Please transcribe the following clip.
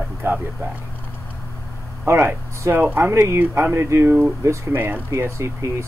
I can copy it back. All right, so I'm gonna do this command, pscp